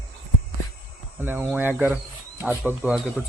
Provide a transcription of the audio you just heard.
અને હું અહીંયા આગળ હાથ પગ ધોવા ગયો તો.